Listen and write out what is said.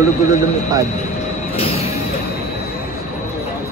Gulo-gulo lumipad.